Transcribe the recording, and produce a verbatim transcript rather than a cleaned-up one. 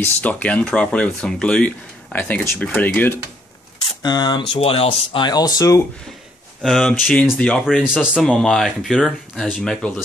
Stuck in properly with some glue, I think it should be pretty good. Um, so what else? I also um, changed the operating system on my computer, as you might be able to